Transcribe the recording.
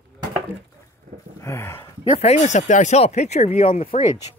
You're famous up there. I saw a picture of you on the fridge.